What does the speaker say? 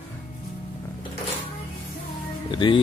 Jadi